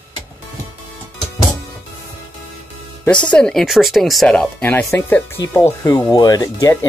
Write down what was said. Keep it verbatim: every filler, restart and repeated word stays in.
This is an interesting setup, and I think that people who would get